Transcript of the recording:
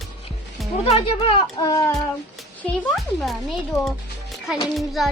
Burada acaba şey var mı? Neydi o? Kalemimizi.